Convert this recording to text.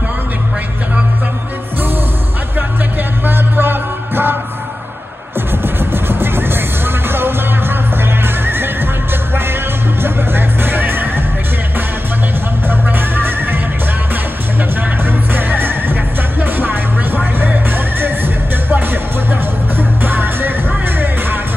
Long and break up something soon. I got to get my bro. They wanna blow my house down, can't underground to the next town. They get mad when they come to raid my town. And I'm mad in the nine new style. Yes, I'm the pirate. Off this ship and fuck it with the whole crew pilot. I